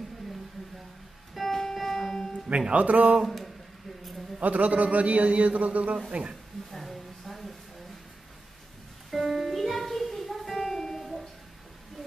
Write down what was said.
Venga, otro. Otro, otro, otro, allí, allí, otro, otro, otro. Venga. Mira qué pedazo de.